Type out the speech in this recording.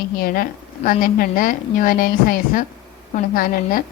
വന്നിട്ടുണ്ട്. Juvenile size കൊടുക്കാനുണ്ട്.